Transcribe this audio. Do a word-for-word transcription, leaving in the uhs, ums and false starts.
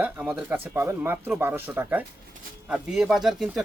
আমাদের কাছে পাবেন মাত্র বারোশো টাকায়। আর বিয়ে বাজার কিন্তু।